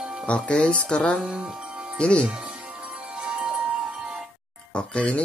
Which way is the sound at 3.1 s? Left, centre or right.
Right.